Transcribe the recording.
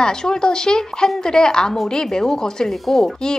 숄더 시 핸들의 암홀이 매우 거슬리고 이